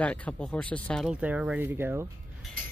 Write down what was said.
Got a couple horses saddled there, ready to go.